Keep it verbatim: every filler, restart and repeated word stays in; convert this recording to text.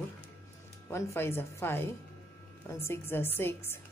One five is a five, one six is a six.